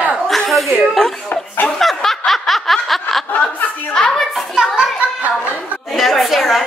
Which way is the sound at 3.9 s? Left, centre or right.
Centre.